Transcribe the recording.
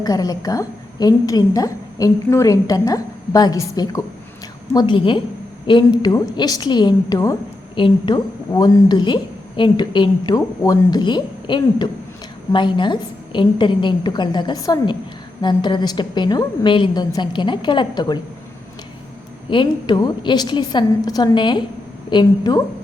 ಲೆಕ್ಕ 8ರಿಂದ 808ನ್ನು ಭಾಗಿಸಬೇಕು. ಮೊದಲಿಗೆ 8 ಎಷ್ಟಲಿ 8? 8 ಒಂದುಲಿ 8, 8 ಒಂದುಲಿ 8 ಮೈನಸ್ 8ರಿಂದ 8 ಕಳೆದಾಗ 0. ನಂತರದ ಸ್ಟೆಪ್ಪೇನು? ಮೇಲಿಂದ ಒಂದು ಸಂಖ್ಯೆನ ಕೆಳಗೆ ತಗೊಳ್ಳಿ. 8 ಎಷ್ಟಲಿ 0? 8.